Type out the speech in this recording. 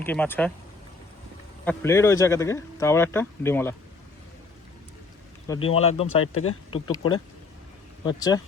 কি মাছ খায়। এক প্লেট রয়েছে আগে থেকে, তারপর একটা ডিমলা। তো ডিমলা একদম সাইড থেকে টুকটুক করে হচ্ছে।